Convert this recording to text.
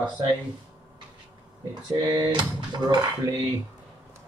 I say it is roughly.